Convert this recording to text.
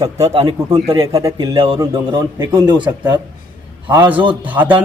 शकतात आणि कुठून तरी एखाद्या किल्ल्यावरून, डोंगरावरून फेकून देऊ शकतात. हा जो धादाने.